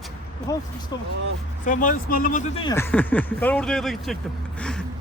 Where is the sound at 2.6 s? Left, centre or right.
Centre.